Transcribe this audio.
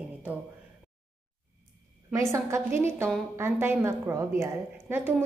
Ito. May sangkap din itong antimicrobial na